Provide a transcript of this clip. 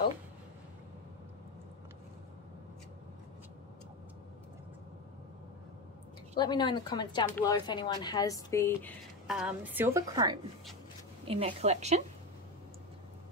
Let me know in the comments down below if anyone has the silver chrome in their collection.